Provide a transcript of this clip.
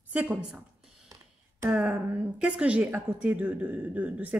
C'est comme ça. Qu'est-ce que j'ai à côté de cette